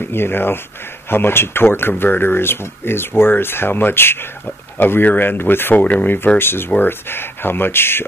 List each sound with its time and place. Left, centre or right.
0.0 s speech: left
6.1 s speech: left